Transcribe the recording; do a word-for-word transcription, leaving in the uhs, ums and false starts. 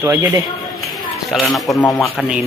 Itu aja deh. Sekalian aku mau makan ini.